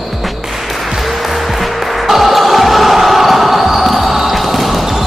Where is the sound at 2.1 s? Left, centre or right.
Centre.